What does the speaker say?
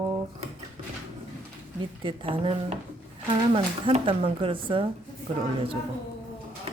밑에 단은 하나만 한 단만 걸어서 걸어 올려주고.